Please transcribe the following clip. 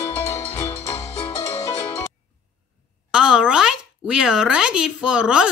All right, we are ready for roller.